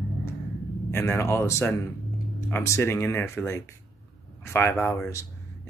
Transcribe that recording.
And then all of a sudden, I'm sitting in there for like 5 hours.